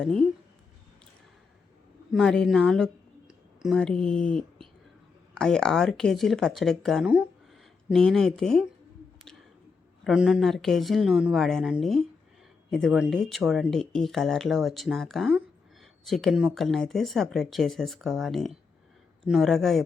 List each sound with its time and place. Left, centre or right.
0.0 s speech: centre
2.1 s speech: centre
10.0 s speech: centre